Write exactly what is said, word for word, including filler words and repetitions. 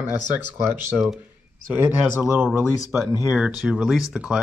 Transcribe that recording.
S X clutch. So, so it has a little release button here to release the clutch.